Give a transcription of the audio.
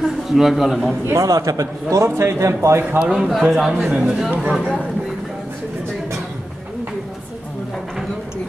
Շնորհակալ եմ։ Պարոն վարչապետ, կոռուպցիայի դեմ պայքարում ձեր անունն է նշվում, որ